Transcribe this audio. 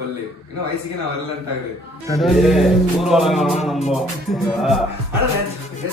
இன்னும் வயசுக்கே நான் வரலன்ட்டாங்க. ஊர்வலம் நம்ம. ஆனா.